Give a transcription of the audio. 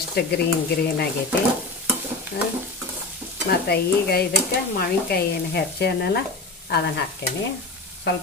ಎಷ್ಟು green green ಆಗೈತಿ. ಮತ್ತು ಈಗ ಇದಕ್ಕೆ ಮಾವಿನಕಾಯಿ ಏನು ಹೆಚ್ಚೇನಲ್ಲ ಅದನ್ನು ಹಾಕ್ತೇನೆ. ಸ್ವಲ್ಪ.